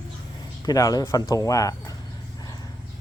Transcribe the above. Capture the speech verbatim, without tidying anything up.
พี่ดาวเลยฟันธงว่า